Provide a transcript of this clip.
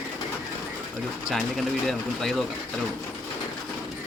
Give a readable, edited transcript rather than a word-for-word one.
ഒരു ചാനലിൽ കണ്ട വീഡിയോ നമുക്ക് ട്രൈ ചെയ്ത് നോക്കാം, അത്രേ ഉള്ളൂ.